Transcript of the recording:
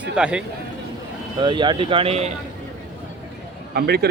आहे. या ठिकाणी आंबेडकर.